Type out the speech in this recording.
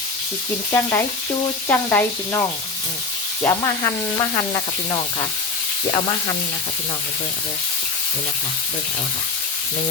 สิกินจังใดจูจังใดพี่น้อง สิเอามาหั่นมาหั่นนะคะพี่น้องค่ะสิเอามาหั่นนะคะพี่น้องเบิ่งเอาเลย นี่นะคะ เบิ่งเอาค่ะเนื้อ